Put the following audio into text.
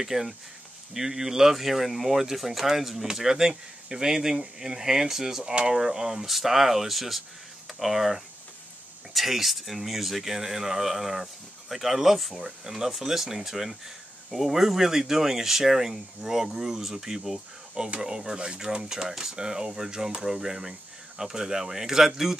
And you love hearing more different kinds of music. I think if anything enhances our style, it's just our taste in music and our love for it and love for listening to it. And what we're really doing is sharing raw grooves with people over like drum tracks and over drum programming. I'll put it that way. Because I do